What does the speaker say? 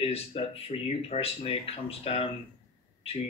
Is that for you personally, it comes down to